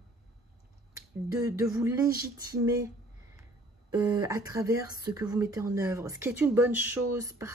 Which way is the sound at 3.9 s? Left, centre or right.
Centre.